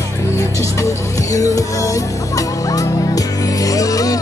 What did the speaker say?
It just wouldn't feel right.